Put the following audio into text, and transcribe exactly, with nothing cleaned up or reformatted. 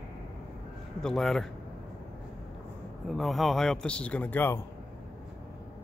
The ladder. I don't know how high up this is gonna go.